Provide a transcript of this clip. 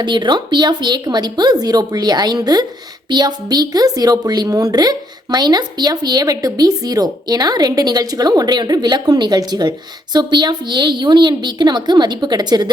எழுதிடுறோம். P of ஏக்கு மதிப்பு 0.5, P of பிக்கு 0.3, minus P of ஏ வெட்டு பி 0. ஏன்னா ரெண்டு நிகழ்ச்சிகளும் ஒன்றை ஒன்று விலக்கும் நிகழ்ச்சிகள். So P of A union பிக்கு நமக்கு மதிப்பு கிடைச்சிருது.